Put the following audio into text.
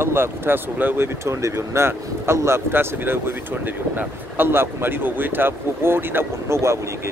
Allah akutaasa obulabe bw'ebitonde byonna. Allah akutaasa ebirabe bw'ebitonde byonna. Allah akumalira obwetaavu bwo bw'olina bwonna obwa buli ngeri.